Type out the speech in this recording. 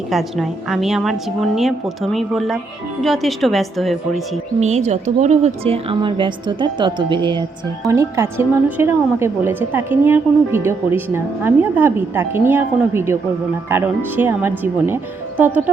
কাজ নয়। আমি আমার জীবন নিয়ে প্রথমেই বললাম যথেষ্ট ব্যস্ত হয়ে পড়েছি। মেয়ে যত বড় হচ্ছে আমার ব্যস্ততা তত বেড়ে যাচ্ছে। অনেক কাছের মানুষেরাও আমাকে বলেছে তাকে নিয়ে আর কোনো ভিডিও করিস না। আমিও ভাবি তাকে নিয়ে আর কোনো ভিডিও করব না, কারণ সে আমার জীবনে ততটা।